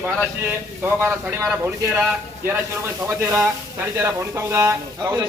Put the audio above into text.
1200, 12.25, 12.5, 12.75, 1300 रुपये, 13.25, 13.5, 3.75, 14.